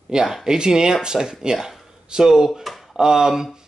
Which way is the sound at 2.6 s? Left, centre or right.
Centre.